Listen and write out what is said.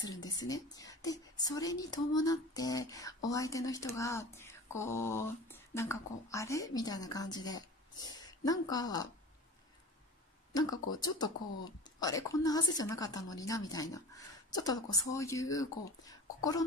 るんですね。で、それに伴ってお相手の人がこうなんかこう、あれみたいな感じで、なんかこうちょっとこう、あれこんなはずじゃなかったのになみたいな、ちょっとこうそういうこう心